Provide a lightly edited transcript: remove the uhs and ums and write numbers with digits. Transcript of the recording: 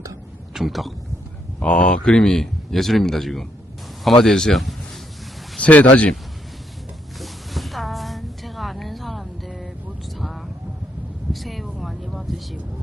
중턱. 아, 그림이 예술입니다, 지금. 한마디 해주세요. 새해 다짐. 일단 제가 아는 사람들 모두 다 새해 복 많이 받으시고.